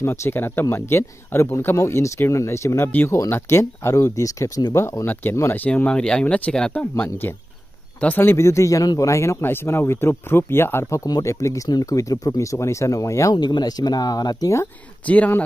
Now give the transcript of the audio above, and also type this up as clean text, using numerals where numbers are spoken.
Check ka·na gita man·gen. Aro bon·kamao end screen-o na·simangna video-ko on·atgen aro description-oba on·atgen mo, na·simang re·angimina check ka·na gita man·gen. Da·salni video-de ianon bon·aigenok, na·simangna withdraw proof ia Alpha Komod application-oniko withdraw proof mesokanisan ong·aia. Unigimin na·simangna aganatenga. Jerangan